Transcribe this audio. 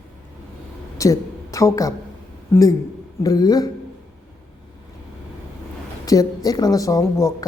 7 เท่ากับ 1 หรือ 7x กำลังสองบวก